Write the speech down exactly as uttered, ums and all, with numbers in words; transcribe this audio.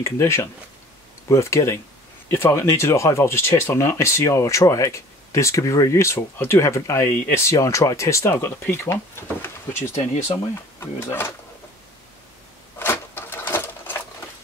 Condition. Worth getting. If I need to do a high voltage test on an S C R or triac, this could be very useful. I do have a S C R and triac tester. I've got the peak one, which is down here somewhere. Where is that?